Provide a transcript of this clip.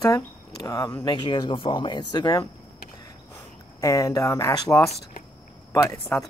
Time. Make sure you guys go follow my Instagram and Ashlost, but it's not the